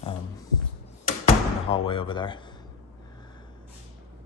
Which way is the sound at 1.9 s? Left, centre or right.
Centre.